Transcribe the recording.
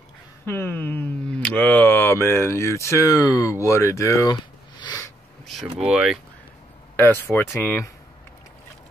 Oh man, YouTube, what it do? It's your boy S14.